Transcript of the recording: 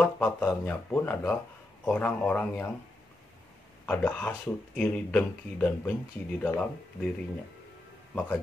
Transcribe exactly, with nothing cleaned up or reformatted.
Fatanya pun adalah orang-orang yang ada hasut, iri, dengki, dan benci di dalam dirinya. Maka